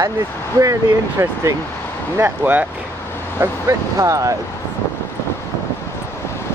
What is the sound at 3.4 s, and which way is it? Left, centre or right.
Speech, right.